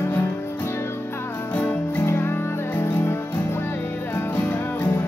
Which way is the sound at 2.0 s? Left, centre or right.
Left.